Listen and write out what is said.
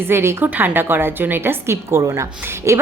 রেখো ঠান্ডা করার জন্য, এটা স্কিপ করো না। এবার।